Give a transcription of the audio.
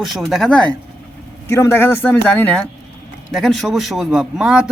সবুজ দেখা যায়, কীরকম দেখা যাচ্ছে আমি জানি না। দেখেন সবুজ সবুজ ভাব মাত্র।